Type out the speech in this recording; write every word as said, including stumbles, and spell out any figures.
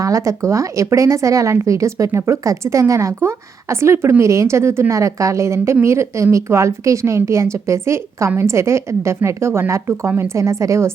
చాలా తక్కువ. ఎప్పుడైనా సరే అలాంటి వీడియోస్ పెట్టినప్పుడు ఖచ్చితంగా నాకు అసలు ఇప్పుడు మీరు ఏం చదువుతున్నారక్క, లేదంటే మీరు మీ క్వాలిఫికేషన్ ఏంటి అని చెప్పేసి కామెంట్స్ అయితే డెఫినెట్గా one or two comments అయినా సరే వస్తాయి.